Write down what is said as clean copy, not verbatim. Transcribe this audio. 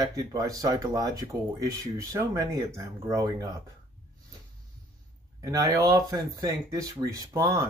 Affected by psychological issues, so many of them growing up. And I often think this response